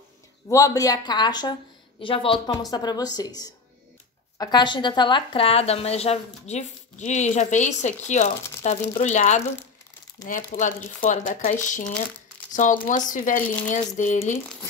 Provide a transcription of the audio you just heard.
Vou abrir a caixa e já volto pra mostrar pra vocês. A caixa ainda tá lacrada, mas já veio isso aqui, ó, tava embrulhado, né, pro lado de fora da caixinha. São algumas fivelinhas dele.